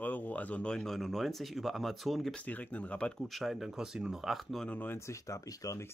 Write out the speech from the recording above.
Euro, also 9,99. Über Amazon gibt es direkt einen Rabattgutschein, dann kostet sie nur noch 8,99. Da habe ich gar nichts.